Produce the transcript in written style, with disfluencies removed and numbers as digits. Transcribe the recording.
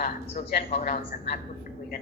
โซเชียลของเราสามารถพูดคุยกัน